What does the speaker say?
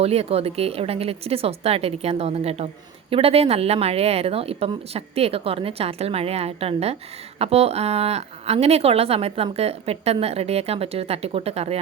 ജോലിയൊക്കെ ഒതുക്കി എവിടെയെങ്കിലും ഇച്ചിരി സ്വസ്ഥമായിട്ടിരിക്കാൻ തോന്നും കേട്ടോ. ഇവിടെ നല്ല മഴയായിരുന്നു. ഇപ്പം ശക്തിയൊക്കെ കുറഞ്ഞ് ചാറ്റൽ മഴയായിട്ടുണ്ട്. അപ്പോൾ അങ്ങനെയൊക്കെ ഉള്ള സമയത്ത് നമുക്ക് പെട്ടെന്ന് റെഡിയാക്കാൻ പറ്റിയൊരു തട്ടിക്കൂട്ട് കറിയാണ്.